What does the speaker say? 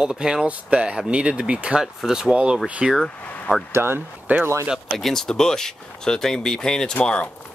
All the panels that have needed to be cut for this wall over here are done. They are lined up against the bush so that they can be painted tomorrow.